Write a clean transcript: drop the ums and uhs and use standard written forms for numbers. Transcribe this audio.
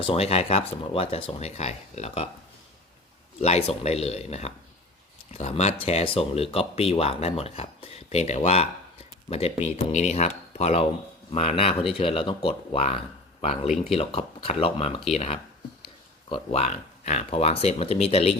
ส่งให้ใครครับ สมมติว่าจะส่งให้ใคร แล้วก็ ไล่ส่งได้เลยนะครับ สามารถแชร์ส่งหรือ Copy วางได้หมดครับ เพียงแต่ว่ามันจะมีตรงนี้นี่ครับ พอเรามาหน้าคนที่เชิญเราต้องกดวางวางลิงก์ที่เราคัดลอกมาเมื่อกี้นะครับ กดวางพอวางเสร็จมันจะมีแต่ลิงก์